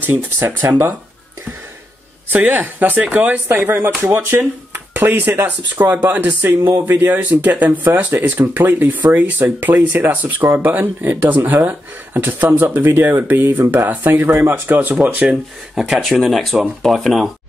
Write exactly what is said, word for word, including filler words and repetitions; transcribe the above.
Of September. So yeah, that's it guys. Thank you very much for watching. Please hit that subscribe button to see more videos and get them first. It is completely free, so please hit that subscribe button. It doesn't hurt. And to thumbs up the video would be even better. Thank you very much guys for watching. I'll catch you in the next one. Bye for now.